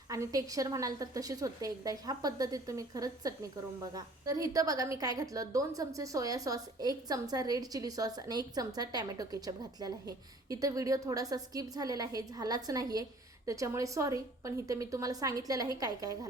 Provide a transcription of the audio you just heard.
आणि टेक्स्चर म्हणाल तर तशीच होते. एकदा ह्या पद्धतीत तुम्ही खरंच चटणी करून बघा. तर इथं बघा मी काय घातलं, 2 चमचे सोया सॉस, 1 चमचा red chilli sauce आणि 1 चमचा टॅमॅटो केचप घातलेला आहे. इथं व्हिडिओ थोडासा स्किप झालेला आहे, झालाच नाही आहे, त्याच्यामुळे सॉरी. पण इथं मी तुम्हाला सांगितलेलं आहे काय काय घाल.